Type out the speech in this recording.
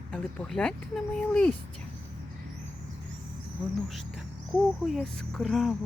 Але погляньте на моє листя. Воно ж такого яскравого.